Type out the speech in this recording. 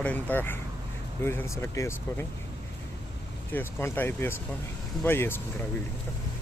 ఎంత duration select చేసుకొని type చేసుకొని బై చేసుకుంటాడు ఆ వీడియో.